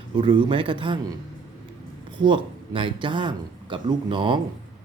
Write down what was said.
หรือแม้กระทั่ง พวกนายจ้างกับลูกน้อง